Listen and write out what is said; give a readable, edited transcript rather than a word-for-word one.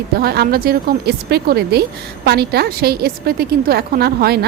দিতে হয়। আমরা যেরকম স্প্রে করে দেই পানিটা, সেই স্প্রেতে কিন্তু এখন আর হয় না।